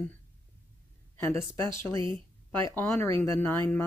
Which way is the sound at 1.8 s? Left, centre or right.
Centre.